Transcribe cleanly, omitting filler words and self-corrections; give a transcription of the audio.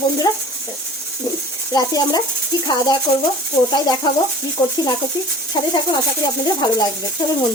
বন্ধুরা, রাতে আমরা কি খাওয়া দাওয়া করবো পুরোটাই দেখাবো, কি করছি না করছি, সাথে থাকুন, আশা করি আপনাদের ভালো লাগবে। চলুন।